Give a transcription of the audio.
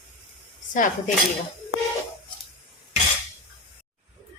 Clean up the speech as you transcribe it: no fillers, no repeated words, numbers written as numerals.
ಸಾಕು, ತೆಗೆಯುವ.